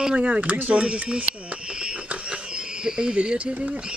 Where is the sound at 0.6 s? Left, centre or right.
Right.